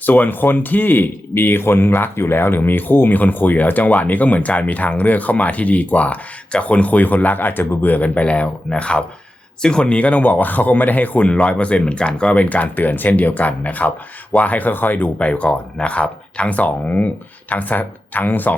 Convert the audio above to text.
ส่วนคนที่มีคนรักอยู่แล้ว หรือมีคู่มีคนคุยอยู่แล้ว จังหวะนี้ก็เหมือนการมีทางเลือกเข้ามาที่ดีกว่า กับคนคุยคนรักอาจจะเบื่อๆกันไปแล้วนะครับ ซึ่งคนนี้ก็ต้องบอกว่าเขาก็ไม่ได้ให้คุณ100%เหมือนกัน ก็เป็นการเตือนเช่นเดียวกันนะครับ ว่าให้ค่อยๆดูไปก่อนนะครับ ทั้งสอง